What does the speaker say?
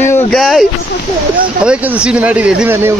You guys. अब एकैछिन cinematic हेरिदिउँ भने।